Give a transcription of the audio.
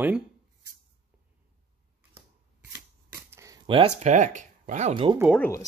Last pack. Wow, no borderless.